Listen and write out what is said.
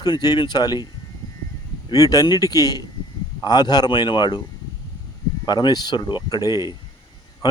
జీవించాలి. వీటన్నిటికీ ఆధారమైన వాడు పరమేశ్వరుడు ఒక్కడే.